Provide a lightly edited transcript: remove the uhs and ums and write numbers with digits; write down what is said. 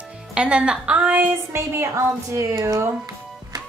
And then the eyes, maybe I'll do